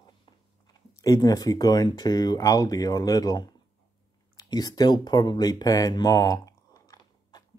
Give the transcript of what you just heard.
Even if you go into Aldi or Lidl, you're still probably paying more.